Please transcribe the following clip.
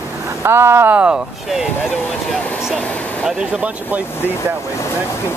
Oh. Shade. I don't want you out in the sun. There's a bunch of places to eat that way. The Mexican.